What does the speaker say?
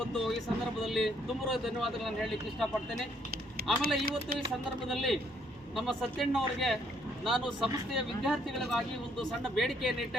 ಇವತ್ತು ಈ ಸಂದರ್ಭದಲ್ಲಿ ತುಂಬ ಧನ್ಯವಾದಗಳನ್ನು ಹೇಳಲಿಕ್ಕೆ ಇಷ್ಟಪಡ್ತೇನೆ. ಆಮೇಲೆ ಇವತ್ತು ಈ ಸಂದರ್ಭದಲ್ಲಿ ನಮ್ಮ ಸತ್ಯಣ್ಣವರಿಗೆ ನಾನು ಸಂಸ್ಥೆಯ ವಿದ್ಯಾರ್ಥಿಗಳಿಗಾಗಿ ಒಂದು ಸಣ್ಣ ಬೇಡಿಕೆಯನ್ನಿಟ್ಟೆ.